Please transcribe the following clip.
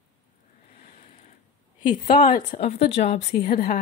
He thought of the jobs he had had.